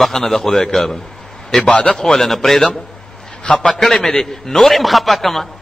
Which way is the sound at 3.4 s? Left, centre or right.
Left.